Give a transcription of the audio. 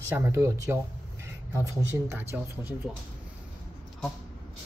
下面都有胶，然后重新打胶，重新做。好。